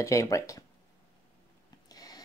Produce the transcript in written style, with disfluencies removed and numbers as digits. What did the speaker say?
Jailbreak.